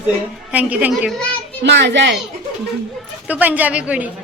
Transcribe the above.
Thank you, thank you. माझा आहे. तू पंजाबी कुडी.